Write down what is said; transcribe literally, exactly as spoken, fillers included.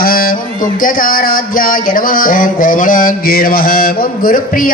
ஓம் குக்யகாராத்யாய நமः. ஓம் கோமலாங்கே நம. ஓம் குருப்பிரியா.